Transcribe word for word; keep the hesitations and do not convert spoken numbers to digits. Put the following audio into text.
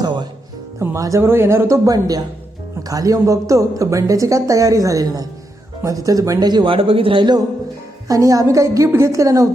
हवा आहे. तर माझ्याबरोबर येणार होतो बंड्या, पण खाली येऊन बघतो तर बंड्याची काय तयारी झालेली नाही. मग तिथेच बंड्याची वाट बघित राहिलो आणि आम्ही काही गिफ्ट घेतलेलं नव्हतं.